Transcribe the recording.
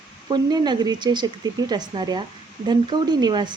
पुण्यनगरीचे शक्तिपीठ असणाऱ्या धनकवडी निवासी.